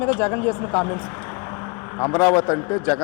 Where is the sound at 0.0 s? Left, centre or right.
Left.